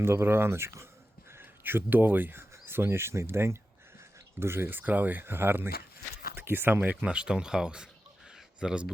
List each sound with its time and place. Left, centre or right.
0.0 s speech: right
6.9 s speech: centre